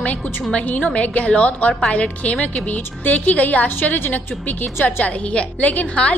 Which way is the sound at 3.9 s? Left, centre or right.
Left.